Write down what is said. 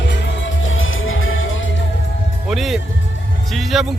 우리 지지자분.